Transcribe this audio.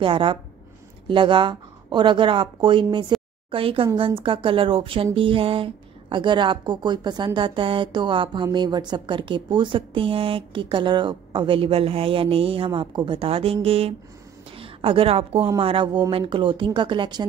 प्यारा लगा। और अगर आपको इनमें से कई कंगन का कलर ऑप्शन भी है, अगर आपको कोई पसंद आता है तो आप हमें व्हाट्सअप करके पूछ सकते हैं कि कलर अवेलेबल है या नहीं, हम आपको बता देंगे। अगर आपको हमारा वोमेन क्लोथिंग का कलेक्शन।